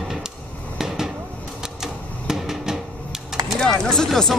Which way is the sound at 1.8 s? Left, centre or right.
Centre.